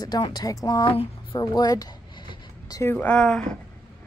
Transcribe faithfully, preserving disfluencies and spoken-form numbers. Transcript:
It don't take long for wood to uh,